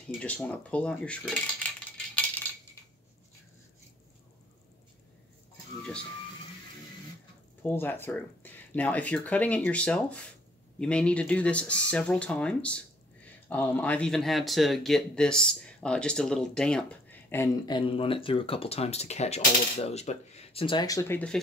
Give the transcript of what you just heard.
You just want to pull out your screw. And you just pull that through. Now, if you're cutting it yourself, you may need to do this several times. I've even had to get this just a little damp and run it through a couple times to catch all of those. But since I actually paid the